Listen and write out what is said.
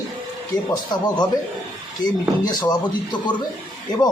কে প্রস্তাবক হবে, কে মিটিংয়ে সভাপতিত্ব করবে এবং।